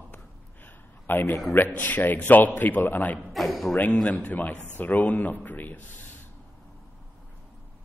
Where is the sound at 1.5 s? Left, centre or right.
Left.